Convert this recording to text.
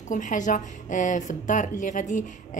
لكم حاجة في الدار اللي غادي.